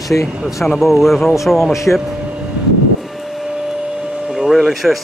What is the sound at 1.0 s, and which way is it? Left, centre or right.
Speech, centre.